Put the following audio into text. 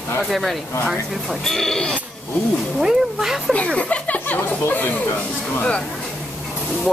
Okay, I'm ready. Arms gonna flex. Ooh. What are you laughing at? Show us both them guns. Come on.